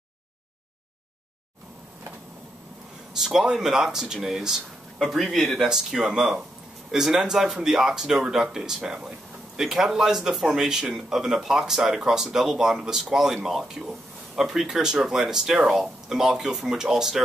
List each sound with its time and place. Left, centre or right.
3.2 s speech: centre
5.7 s speech: centre